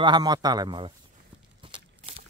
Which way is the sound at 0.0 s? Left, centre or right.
Centre.